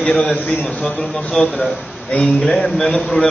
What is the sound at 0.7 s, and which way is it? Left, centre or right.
Speech, left.